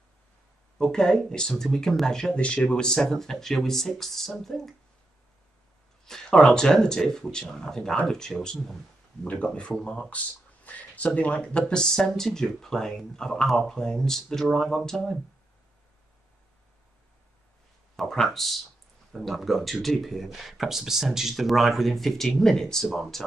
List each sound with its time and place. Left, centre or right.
0.7 s speech: centre
6.0 s speech: centre
17.9 s speech: centre